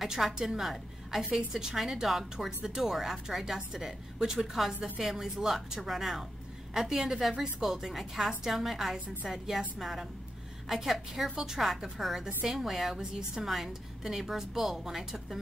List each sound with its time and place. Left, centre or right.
0.0 s a woman's voice: centre